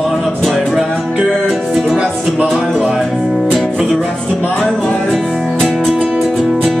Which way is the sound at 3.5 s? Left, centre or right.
Centre.